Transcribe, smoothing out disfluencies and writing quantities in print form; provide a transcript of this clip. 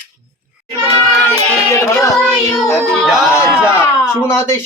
শুরু না হতেই।